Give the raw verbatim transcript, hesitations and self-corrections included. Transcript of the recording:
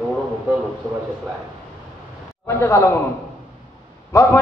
एवढं मोठं लोकसभा क्षेत्र आहे. सरपंच झालं म्हणून मग.